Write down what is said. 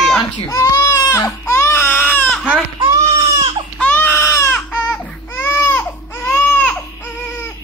Aren't you? Huh? Huh?